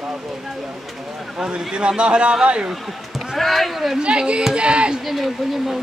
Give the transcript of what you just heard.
Pozri, tí nám nahrávajú. Lebo nemal.